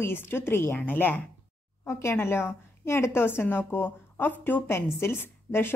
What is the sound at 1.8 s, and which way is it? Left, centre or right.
A woman's voice, left.